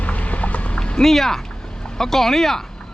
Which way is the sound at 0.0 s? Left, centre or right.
Left.